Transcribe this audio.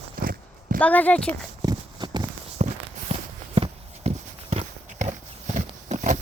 Bagaj açık.